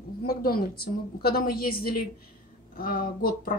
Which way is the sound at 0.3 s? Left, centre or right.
Left.